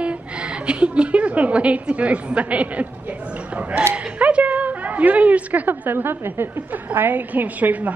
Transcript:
You're way too excited. Yes. Okay. Hi, Jill. You and your scrubs, I love it. I came straight from the